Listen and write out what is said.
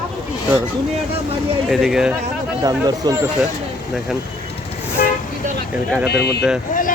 তো এদিকে দাম দর চলতেছে, দেখেন এখানে কাকাদের মধ্যে।